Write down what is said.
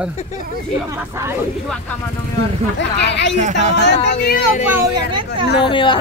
Si yo pasaba, iba a cama, no me iba a recostar. Es que ahí estaba detenido, pues, obviamente. No me iba a